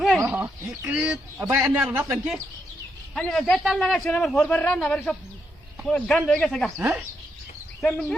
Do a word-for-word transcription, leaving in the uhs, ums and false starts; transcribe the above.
ভাই, এনে আর নাচলেন কি? আমি যে তাল লাগাইছেন, আমার ভোর ভোর রান্না বাড়ি সব গান হয়ে গেছে গা। হ্যাঁ।